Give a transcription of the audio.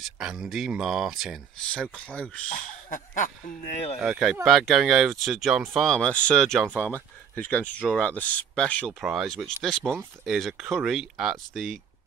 It's Andy Martin. So close. Nearly. Okay, bag going over to John Farmer, Sir John Farmer, who's going to draw out the special prize, which this month is a curry at the